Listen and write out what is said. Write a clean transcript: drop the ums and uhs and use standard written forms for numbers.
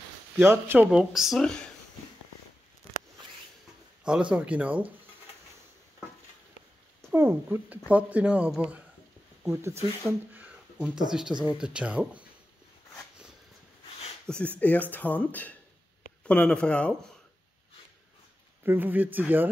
Piaggio Boxer. Alles original. Oh, gute Patina, aber guter Zustand. Und das ist das rote Ciao. Das ist Ersthand von einer Frau. 45 Jahre.